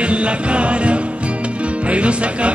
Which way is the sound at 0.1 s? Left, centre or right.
Right.